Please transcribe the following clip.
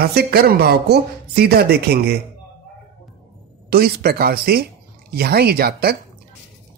से कर्म भाव को सीधा देखेंगे। तो इस प्रकार से यहाँ ये जातक।